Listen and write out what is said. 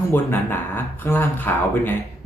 างบนหนาๆ ข้างล่างขาวเป็นไง